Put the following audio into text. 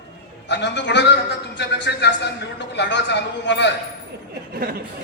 आणि नंदू घोडेकर सांगतात, तुमच्यापेक्षा जास्त निवडणूक लढवायचा अनुभव मला आहे.